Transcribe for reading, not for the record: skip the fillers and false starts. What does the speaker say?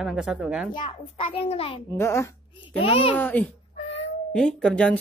Angka 1 kan? Ya, Ustadz yang ngelem. Enggak ah. Kenapa? Ih. Ih, kerjaan.